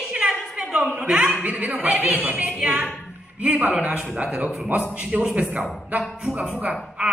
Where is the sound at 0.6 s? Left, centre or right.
Centre.